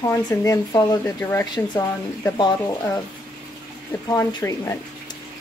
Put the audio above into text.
Ponds and then follow the directions on the bottle of the pond treatment.